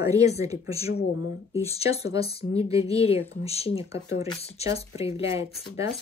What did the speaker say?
Резали по-живому. И сейчас у вас недоверие к мужчине, который сейчас проявляется, да,